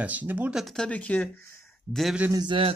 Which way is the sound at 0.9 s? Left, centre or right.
Left.